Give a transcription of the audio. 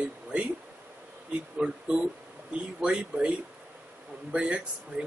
Y equal to dy by 1 by x minus.